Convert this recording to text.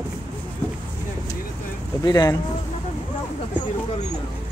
Dobrý den.